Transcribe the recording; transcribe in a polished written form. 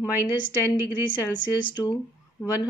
-10 degree Celsius to 1.